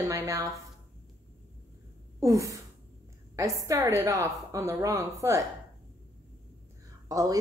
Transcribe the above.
In my mouth. Oof, I started off on the wrong foot. Always.